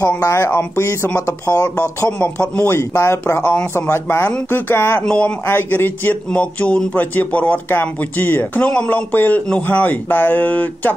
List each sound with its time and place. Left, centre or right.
0.2 s speech: left
2.0 s speech: centre
2.7 s speech: left
5.0 s speech: centre
5.5 s speech: left